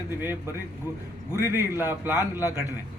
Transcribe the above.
ಇದ್ದೀವಿ. ಬರೀ ಗುರಿನೇ ಇಲ್ಲ, ಪ್ಲಾನ್ ಇಲ್ಲ, ಘಟನೆ.